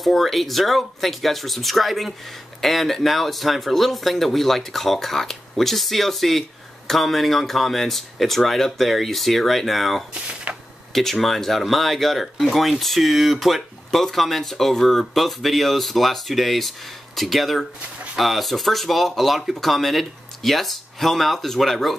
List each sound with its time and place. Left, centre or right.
0.0 s speech: centre
10.5 s a sound: right
10.9 s speech: centre